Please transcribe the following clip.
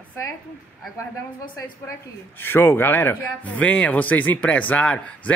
Certo? Aguardamos vocês por aqui. Show, galera. Venha, vocês empresários.